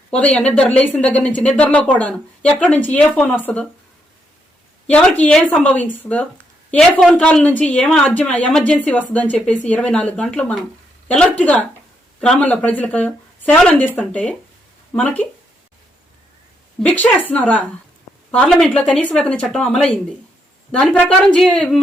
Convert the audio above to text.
ఉదయం నిద్ర లేచిన దగ్గర నుంచి నిద్రలో కూడాను ఎక్కడి నుంచి ఏ ఫోన్ వస్తుందో, ఎవరికి ఏం సంభవిస్తుందో, ఏ ఫోన్ కాల్ నుంచి ఏమో ఎమర్జెన్సీ వస్తుందో అని చెప్పేసి 24 గంటలు మనం అలర్ట్గా గ్రామంలో ప్రజలకు సేవలు అందిస్తుంటే మనకి భిక్ష వేస్తున్నారా? పార్లమెంట్లో కనీస వేతన చట్టం అమలయ్యింది. దాని ప్రకారం.